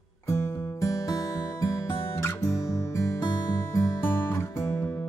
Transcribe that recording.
(no speech)